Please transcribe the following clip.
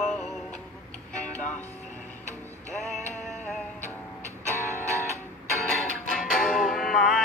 Nothing's there. Oh my.